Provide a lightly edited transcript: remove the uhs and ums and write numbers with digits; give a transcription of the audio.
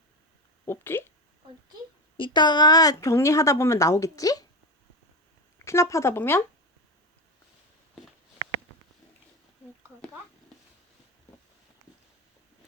없지? 어디? 이따가 정리하다 보면 나오겠지? Clean up 하다 보면? 이거가?